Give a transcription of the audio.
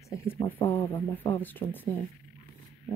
So he's my father. My father's John Snow.